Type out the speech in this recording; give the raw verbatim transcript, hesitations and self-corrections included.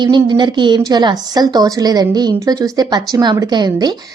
Evening డిన్నర్కి ఏం చేయాలో అస్సలు తోచలేదండి. ఇంట్లో చూస్తే పచ్చి మామిడికాయ ఉంది.